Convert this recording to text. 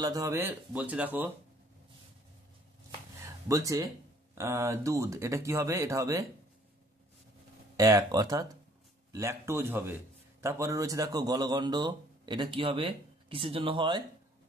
হবে বলছে দেখো, বলছে দুধ, এটা কি হবে? এটা হবে 1, অর্থাৎ ল্যাকটোজ হবে। তারপরে রয়েছে দেখো গলগণ্ড, এটা কি হবে? কিসের জন্য হয়?